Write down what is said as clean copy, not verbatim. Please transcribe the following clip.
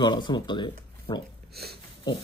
わら揃ったで。ほら。あ。